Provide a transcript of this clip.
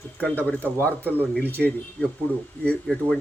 ఉత్కంఠభరిత వార్తల్లో నిలిచేది ఎప్పుడు ఎటువంటి.